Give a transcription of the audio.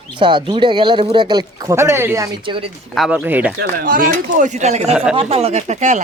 আচ্ছা, দুইটা গেলারে পুরো একালে খতম করে দিছি। আমি ইচ্ছে করে দিছি। আবার কয় এটা। আমি কইছি তাহলে পাতার লগে একটা খেলা।